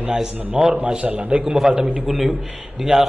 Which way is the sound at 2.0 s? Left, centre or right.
Centre.